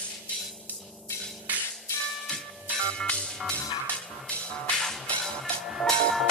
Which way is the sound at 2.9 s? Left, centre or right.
Left.